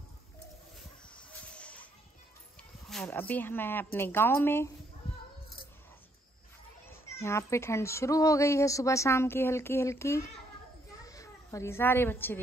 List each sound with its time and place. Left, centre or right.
0.7 s a sound: centre
2.9 s a woman's voice: centre
7.2 s a woman's voice: centre